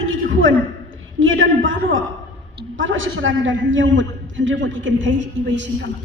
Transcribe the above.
Ki khun ngi don baroh, baroh shipara ngi don hynñiew ngut, hynriew ngut ki kynthei, iwei i shynrang.